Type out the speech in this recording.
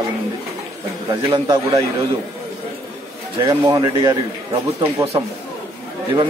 ఉంది. మరి ప్రజలంతా కూడా ఈరోజు జగన్మోహన్ రెడ్డి గారి ప్రభుత్వం కోసం దివంగత.